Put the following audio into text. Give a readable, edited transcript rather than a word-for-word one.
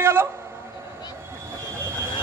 গেল।